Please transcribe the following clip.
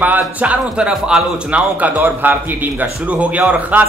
बाद चारों तरफ आलोचनाओं का दौर भारतीय टीम का शुरू हो गया और खास।